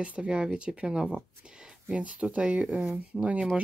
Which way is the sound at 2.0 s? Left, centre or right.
Right.